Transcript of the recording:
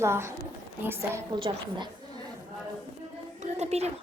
Neyse, bulacağım şimdi. Burada biri var.